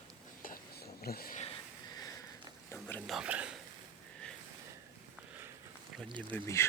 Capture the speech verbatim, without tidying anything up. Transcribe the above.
Так, добре. Добре, добре. Вроді би більше.